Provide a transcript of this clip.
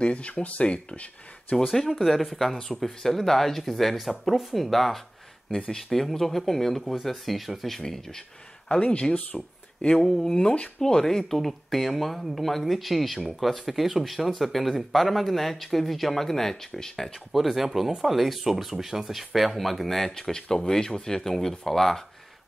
Desses conceitos. Se vocês não quiserem ficar na superficialidade, quiserem se aprofundar nesses termos, eu recomendo que vocês assistam esses vídeos. Além disso, eu não explorei todo o tema do magnetismo. Classifiquei substâncias apenas em paramagnéticas e diamagnéticas. Por exemplo, eu não falei sobre substâncias ferromagnéticas, que talvez você já tenha ouvido falar.